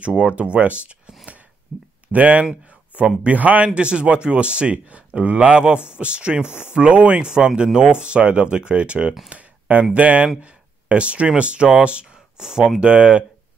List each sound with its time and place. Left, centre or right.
0.0 s speech: right
1.7 s speech: centre
2.1 s speech: right
9.3 s a sound: right
9.9 s speech: right
12.4 s speech: centre